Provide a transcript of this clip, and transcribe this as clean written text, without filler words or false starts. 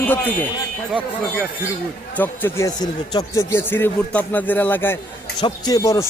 থেকে? চকচকিয়া শ্রীপুর। চকচকিয়া শ্রীপুর। চকচকিয়া শ্রীপুর তো আপনাদের এলাকায় সবচেয়ে বড়।